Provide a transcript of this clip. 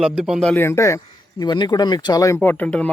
లబ్ధి పొందాలి అంటే ఇవన్నీ కూడా మీకు చాలా ఇంపార్టెంట్.